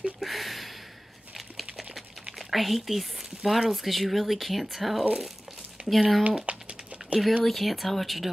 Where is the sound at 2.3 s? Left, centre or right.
Centre.